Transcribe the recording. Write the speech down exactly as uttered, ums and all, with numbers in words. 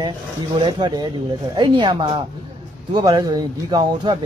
ဒီကိုလည်းထွက်တယ်ဒီကိုလည်းထွက်တယ်အဲ့ဒီနေရာမှာသူကဘာလဲဆိုရင်ဒီကောင်ကိုထွက်။